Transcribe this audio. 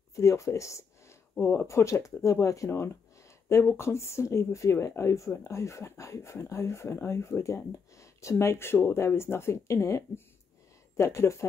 for the office or a project that they're working on, they will constantly review it over and over and over and over and over again to make sure there is nothing in it that could